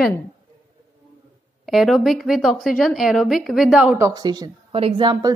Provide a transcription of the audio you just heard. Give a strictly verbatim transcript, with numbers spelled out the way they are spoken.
Aerobic with oxygen, aerobic without oxygen. For example,